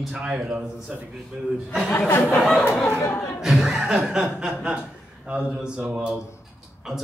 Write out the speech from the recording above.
Tired, I was in such a good mood. I was doing so well.